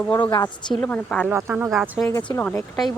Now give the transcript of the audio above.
বড় গাছ ছিল, মানে লতানো গাছ হয়ে গেছিলো অনেকটাই।